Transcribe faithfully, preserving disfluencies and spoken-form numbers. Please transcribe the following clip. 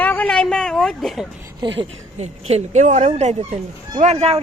ওখানে আইমা ওই দে। খেলু কেউ ওরে উঠাইতে খেলু রুয়ান যাও।